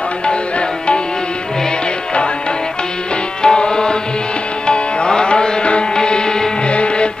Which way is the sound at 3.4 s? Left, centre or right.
Left.